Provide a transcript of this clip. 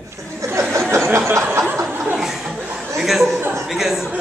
Because.